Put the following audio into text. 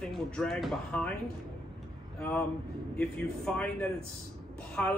Thing will drag behind. If you find that it's piling